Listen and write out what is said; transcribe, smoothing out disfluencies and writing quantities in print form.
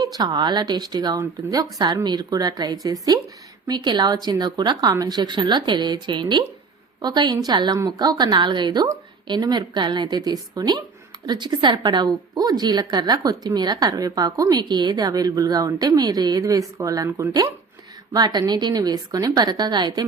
చాలా టేస్టీగా ఉంటుంది. ఒకసారి మీరు కూడా ట్రై చేసి మీకు ఎలా వచ్చిందో కూడా కామెంట్ సెక్షన్లో తెలియచేయండి. ఒక ఇంచు అల్లం ముక్క, ఒక 4-5 ఎండుమిరపకాయలను అయితే తీసుకుని రుచికి సరిపడా ఉప్పు, జీలకర్ర, కొత్తిమీర, కరివేపాకు మీకు ఏది అవైలబుల్గా ఉంటే మీరు ఏది వేసుకోవాలనుకుంటే వాటన్నిటిని వేసుకొని బరకగా అయితే.